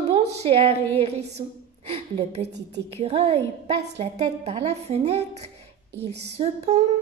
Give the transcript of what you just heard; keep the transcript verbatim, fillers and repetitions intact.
Bon chez Harry Hérisson. Le petit écureuil passe la tête par la fenêtre. Il se penche.